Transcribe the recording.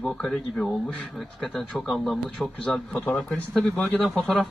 O kare gibi olmuş. Hakikaten çok anlamlı, çok güzel bir fotoğraf karesi. Tabii bölgeden fotoğraf